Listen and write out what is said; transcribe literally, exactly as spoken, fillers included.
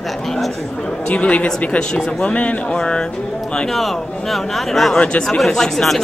That nature. Do you believe it's because she's a woman or like? No, no, not at all. Or, or just because she's I would have liked to not a seen.